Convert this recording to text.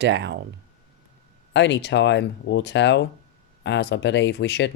down. Only time will tell, as I believe we should